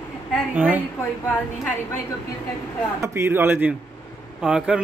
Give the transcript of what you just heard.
Harry भाई, कोई बात नहीं, हैरी भाई को फिर कभी खिला। पीर वाले दिन आकर।